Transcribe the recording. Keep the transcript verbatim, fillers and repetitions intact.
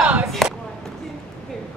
One, two, three.